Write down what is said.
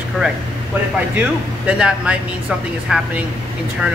Correct. But if I do, then that might mean something is happening internally.